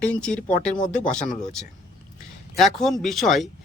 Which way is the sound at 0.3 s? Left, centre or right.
Left.